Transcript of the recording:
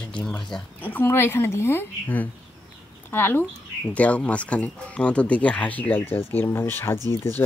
ডিম ভাজা। কুমড়ো এখানে দিই, হ্যাঁ। হুম। আর আলু দাও মাঝখানে। আমার তো দেখে হাসি লাগছে আজকে, এরকম ভাবে সাজিয়ে দিয়েছো।